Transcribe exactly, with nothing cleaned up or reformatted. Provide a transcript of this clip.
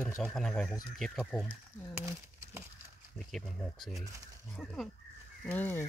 สองพันห้าร้อยหกสิบเจ็ดครับผม นี่เก็บมันหกเสย นี่